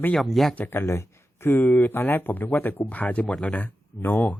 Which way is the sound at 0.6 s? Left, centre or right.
Left.